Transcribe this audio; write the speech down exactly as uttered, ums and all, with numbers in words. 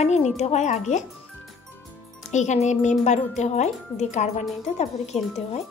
বানিয়ে নিতে হয় আগে, এখানে মেম্বার হতে হয়, দিয়ে কার্ড বানিয়ে নিতে, তারপরে খেলতে হয়।